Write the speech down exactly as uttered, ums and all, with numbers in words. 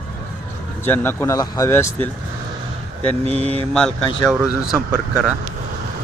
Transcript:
ज्यांना कोणाला हवे असतील त्यांनी मालकांशी आवर्जून संपर्क करा.